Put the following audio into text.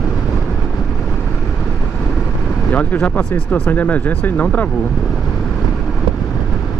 E olha que eu já passei em situação de emergência e não travou.